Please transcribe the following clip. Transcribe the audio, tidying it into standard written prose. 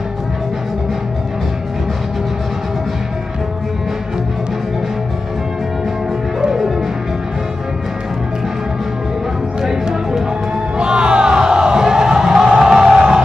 第三回合。